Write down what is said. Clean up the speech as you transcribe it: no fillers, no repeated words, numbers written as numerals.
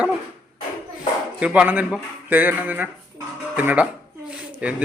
తిరుపు అన్నం తినిపో. తేజ అన్నం తిన్నా, తిన్నాడా? ఏం?